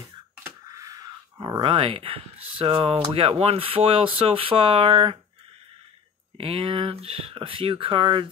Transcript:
Alright, so we got one foil so far, and a few cards.